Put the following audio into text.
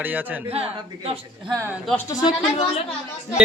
দাঁড়িয়ে আছেন? হ্যাঁ, 10টার সময় খুলবে বলে।